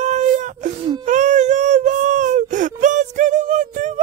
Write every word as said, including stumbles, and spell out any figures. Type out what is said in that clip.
बस करो।